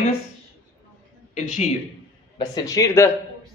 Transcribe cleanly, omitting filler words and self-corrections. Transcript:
Minus ال shear، بس ال shear ده.